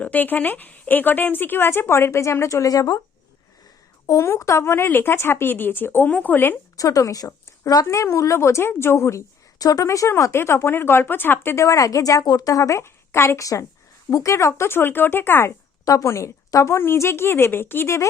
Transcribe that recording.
তো এখানে এই কটা এমসিকিউ আছে, পরের পেজে আমরা চলে যাব। অমুক তপনের লেখা ছাপিয়ে দিয়েছে, অমুক হলেন ছোট মেশো। রত্নের মূল্য বোঝে জহুরি। ছোট মেশোর মতে তপনের গল্প ছাপতে দেওয়ার আগে যা করতে হবে কারেকশন। বুকের রক্ত ছলকে ওঠে কার? তপনের। তপন নিজে গিয়ে দেবে, কি দেবে?